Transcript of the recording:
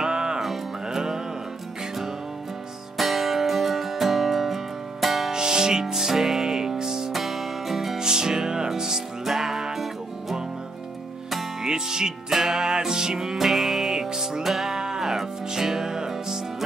From her coat, she takes just like a woman. Yes, she does. She makes love just.